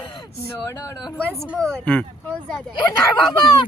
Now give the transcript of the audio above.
No. Once more. हो ज्यादा।